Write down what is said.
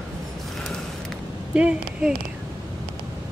Yay!